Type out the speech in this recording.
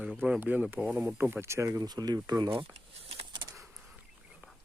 அதுக்கப்புறம் எப்படியோ அந்த போலை மட்டும் பச்சையாக இருக்குதுன்னு சொல்லி விட்டுருந்தோம்.